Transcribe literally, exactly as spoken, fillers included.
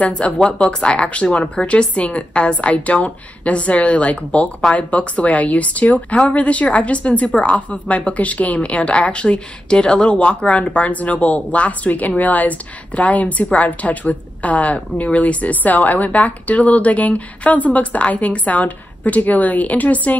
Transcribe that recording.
Sense of what books I actually want to purchase, seeing as I don't necessarily like bulk buy books the way I used to. However, this year I've just been super off of my bookish game, and I actually did a little walk around Barnes and Noble last week and realized that I am super out of touch with uh, new releases. So I went back, did a little digging, found some books that I think sound particularly interesting.